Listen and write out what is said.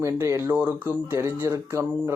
என்று எல்லோருக்கும் தெரிஞ்சிருக்கணுங்கிற.